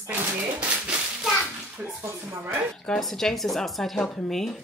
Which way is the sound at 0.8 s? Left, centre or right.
Centre.